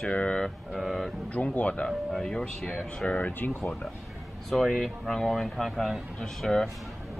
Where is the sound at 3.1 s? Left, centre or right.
Left.